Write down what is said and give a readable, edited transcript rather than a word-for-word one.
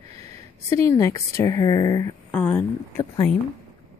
sitting next to her on the plane.